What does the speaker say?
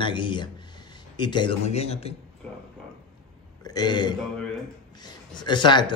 Guía. Y te ha ido muy bien a ti. Claro. El resultado es evidente. Exacto.